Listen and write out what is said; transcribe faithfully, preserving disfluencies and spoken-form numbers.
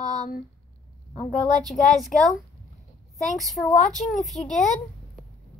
Um, I'm gonna let you guys go. Thanks for watching if you did.